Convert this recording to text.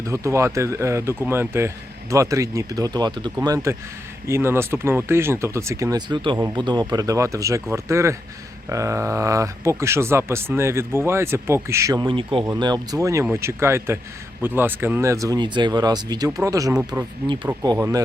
Підготувати документи, 2-3 дні підготувати документи. І на наступному тижні, тобто це кінець лютого, будемо передавати вже квартири. Поки що запис не відбувається, поки що ми нікого не обдзвонюємо. Чекайте, будь ласка, не дзвоніть зайвий раз в відділ продажу. Ми ні про кого не